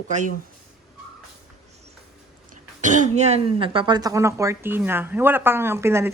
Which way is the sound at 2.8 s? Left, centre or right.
Right.